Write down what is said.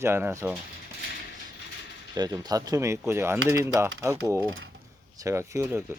않아서 제가 좀 다툼이 있고 제가 안 드린다 하고 제가 키우려고.